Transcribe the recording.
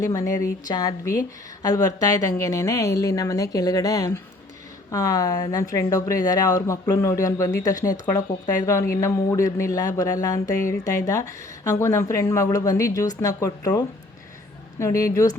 ಮನೆ ರೀಚ್ ಆದ್ವಿ. ಅಲ್ಲಿ ಬರ್ತಾ ಇದ್ದಂಗೆನೇ ಇಲ್ಲಿ ನಮ್ಮ ಮನೆ ಕೆಳಗಡೆ ನನ್ನ ಫ್ರೆಂಡ್ ಒಬ್ಬರು ಇದ್ದಾರೆ. ಅವ್ರ ಮಕ್ಕಳು ನೋಡಿ ಅವ್ನು ಬಂದಿದ ತಕ್ಷಣ ಎತ್ಕೊಳ್ಳೋಕೆ ಹೋಗ್ತಾಯಿದ್ರು. ಅವ್ನಿಗೆ ಇನ್ನೂ ಮೂಡ್ ಇರಲಿಲ್ಲ, ಬರಲ್ಲ ಅಂತ ಹೇಳ್ತಾ ಇದ್ದ. ಹಾಗೂ ನಮ್ಮ ಫ್ರೆಂಡ್ ಮಗಳು ಬಂದು ಜ್ಯೂಸನ್ನ ಕೊಟ್ಟರು ನೋಡಿ. ಜ್ಯೂಸ್.